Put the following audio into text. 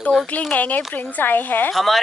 Totally नए नए prints आए हैं। हमारे।